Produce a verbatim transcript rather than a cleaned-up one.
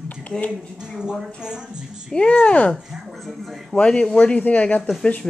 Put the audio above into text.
Dave, did you do your water change? Yeah. Okay, good. Why do you, where do you think I got the fish?